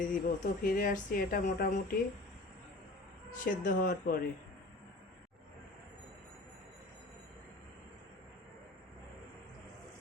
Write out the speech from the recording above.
দিব। তো ফিরে আসছি এটা মোটামুটি সেদ্ধ হওয়ার পরে।